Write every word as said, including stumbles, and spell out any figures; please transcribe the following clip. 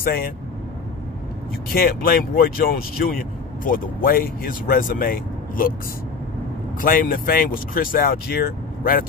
Saying? You can't blame Roy Jones Junior for the way his resume looks. Claim to fame was Chris Algieri right after.